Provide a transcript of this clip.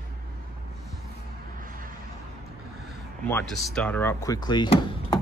I might just start her up quickly.